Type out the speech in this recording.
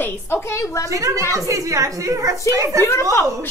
Face, okay? She don't need no CGI. She's beautiful.